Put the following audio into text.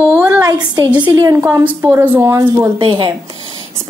Like stage, इसीलिए उनको हम स्पोरोजोन्स बोलते हैं।